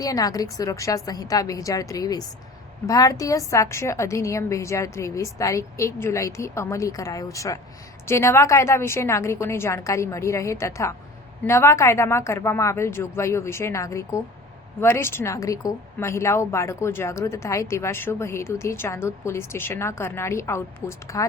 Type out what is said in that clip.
નાગરિક સુરક્ષા સંહિતા 2023, ભારતીય સાક્ષ્ય અધિનિયમ 2023 તારીખ 1 જુલાઈથી અમલી કરાયો છે. જે નવા કાયદા વિશે નાગરિકોને જાણકારી મળી રહે તથા નવા કાયદામાં કરવામાં આવેલ જોગવાઈઓ વિશે નાગરિકો, વરિષ્ઠ નાગરિકો, મહિલાઓ, બાળકો જાગૃત થાય તેવા શુભ હેતુથી ચાંદોદ પોલીસ સ્ટેશનના કરનાળી આઉટપોસ્ટ ખાતે.